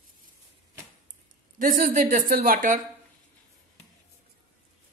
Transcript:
This is the distilled water.